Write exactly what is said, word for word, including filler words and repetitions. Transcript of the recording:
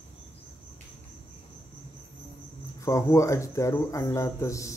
Fa huwa ajdaru an la.